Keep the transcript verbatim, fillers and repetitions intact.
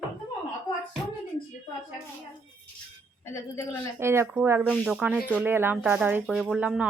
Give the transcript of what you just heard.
এই দেখো, একদম দোকানে চলে এলাম তাড়াতাড়ি করে। বললাম না।